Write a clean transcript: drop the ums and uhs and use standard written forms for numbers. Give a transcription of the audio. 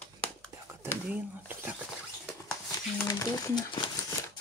Так, отодвину, тут так неудобно.